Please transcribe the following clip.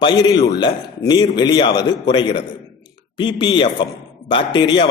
பயிரில் உள்ள நீர் வெளியாவது குறைகிறது. PPFM bacteria.